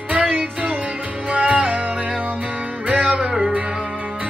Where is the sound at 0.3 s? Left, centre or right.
Right.